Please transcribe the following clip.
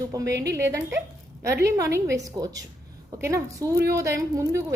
ధూపం వేయండి, లేదంటే ఎర్లీ మార్నింగ్ వేసుకోవచ్చు. ఓకేనా? సూర్యోదయం ముందుకు.